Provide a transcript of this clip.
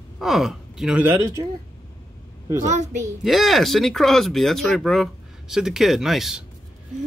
Oh, do you know who that is, Junior? Who's Crosby. That? Yeah, Sidney Crosby. That's right, bro. Sid the Kid. Nice.